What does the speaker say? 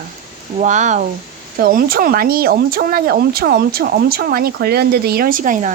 와우. 저 엄청 많이, 엄청나게, 엄청, 엄청, 엄청 많이 걸렸는데도 이런 시간이 나와요.